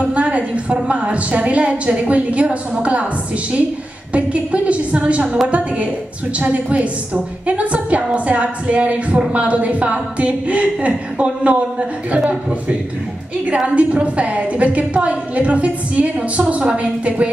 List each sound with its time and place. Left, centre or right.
0.1 s a sound: right
0.7 s a woman's voice: right
4.1 s a woman's voice: right
6.4 s a woman's voice: right